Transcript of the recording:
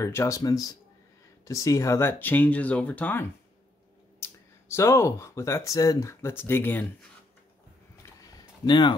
Adjustments to see how that changes over time. So, with that said, let's dig in. Now,